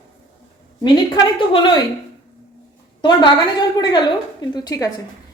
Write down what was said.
Minute খানেক তো হলোই, তোমার বাগানে জল পড়ে গেল, কিন্তু ঠিক আছে।